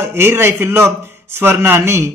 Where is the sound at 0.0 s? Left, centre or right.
Right.